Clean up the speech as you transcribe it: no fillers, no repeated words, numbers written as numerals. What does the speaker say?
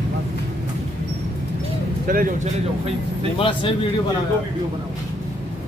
चले जाओ चले जाओ, सही सही वीडियो बनाओ, वीडियो बनाओ।